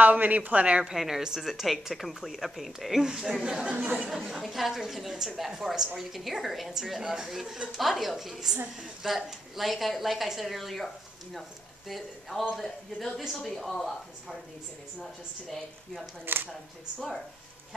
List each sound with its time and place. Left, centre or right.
0.0 s speech: right
0.9 s speech: centre
3.7 s a sound: right
4.4 s a woman's voice: centre
11.9 s speech: centre
16.3 s speech: right